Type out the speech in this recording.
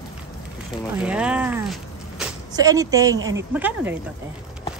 Gusto Oh, yeah. So anything, magkano ganito, te?